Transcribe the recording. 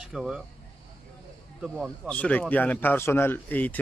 Açık hava da bu anlamda Sürekli yani personel eğitim.